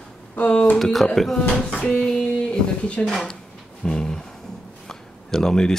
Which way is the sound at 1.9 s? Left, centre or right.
Centre.